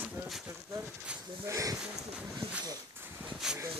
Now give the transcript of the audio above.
Çocuklar, İskender çocuk var.